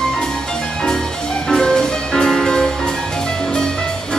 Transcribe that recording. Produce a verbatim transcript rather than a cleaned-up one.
(no speech)